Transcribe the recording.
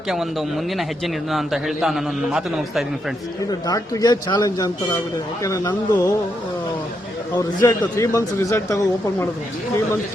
ಒಂದು ಮುಂದಿನ ಹೆಜ್ಜೆ ನೀಡೋಣ ಅಂತ ಹೇಳ್ತಾ ನಾನು ನನ್ನ ಮಾತನ್ನು ಮುಗಿಸ್ತಾ ಇದ್ದೀನಿ ಫ್ರೆಂಡ್ಸ್. ಇದು ಡಾಕ್ಟ್ರಿಗೆ ಚಾಲೆಂಜ್ ಅಂತಾರೆ ಆಗ್ಬಿಟ್ಟಿದೆ. ಯಾಕೆಂದ್ರೆ ನಂದು ಅವ್ರ result 3 months result ತಗೊಂಡು ಓಪನ್ ಮಾಡಿದ್ರು 3 ಮಂತ್ಸ್.